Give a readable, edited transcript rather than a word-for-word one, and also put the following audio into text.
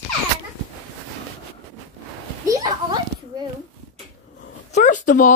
These are all true. First of all,